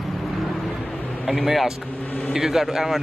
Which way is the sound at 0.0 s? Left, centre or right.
Centre.